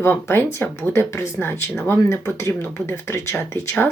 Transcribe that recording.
Вам пенсія буде призначена, вам не потрібно буде втрачати час.